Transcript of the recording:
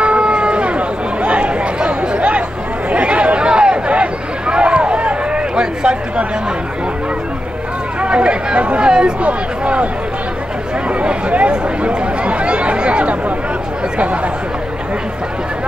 Wait, it's safe to go down there. Let's go back.